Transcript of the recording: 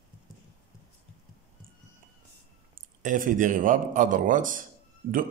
F est dérivable à droite de.